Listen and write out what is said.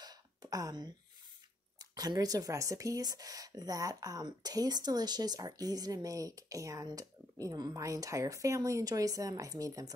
Hundreds of recipes that taste delicious, are easy to make, and my entire family enjoys them. I've made them for